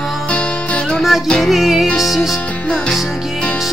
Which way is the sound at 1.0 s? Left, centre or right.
Centre.